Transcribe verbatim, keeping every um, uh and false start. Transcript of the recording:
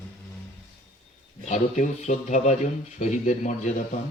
ভারতেও শ্রদ্ধাভাজন শহীদের মর্যাদা পান।